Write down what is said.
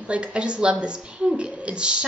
Like, I just love this pink. It's